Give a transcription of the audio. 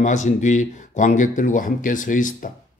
마신 뒤 관객들과 함께 서 있었다.